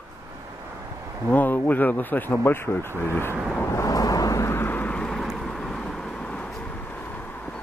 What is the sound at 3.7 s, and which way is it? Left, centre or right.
Thunder, left.